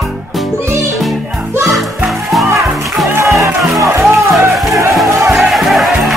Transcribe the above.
Three, go!